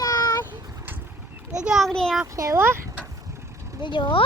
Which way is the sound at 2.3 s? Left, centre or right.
Right.